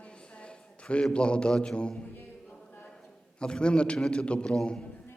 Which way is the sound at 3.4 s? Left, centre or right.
Centre.